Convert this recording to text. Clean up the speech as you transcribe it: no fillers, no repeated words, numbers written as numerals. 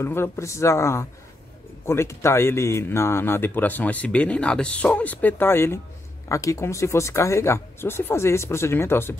Não vai precisar conectar ele na depuração USB nem nada, é só espetar ele aqui como se fosse carregar. Se você fazer esse procedimento, ó, você